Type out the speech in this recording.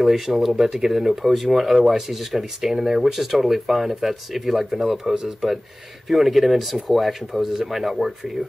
A little bit to get it into a pose you want. Otherwise, he's just going to be standing there, which is totally fine if you like vanilla poses, but if you want to get him into some cool action poses, it might not work for you.